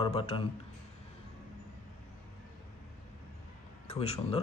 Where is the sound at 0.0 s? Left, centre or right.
Centre.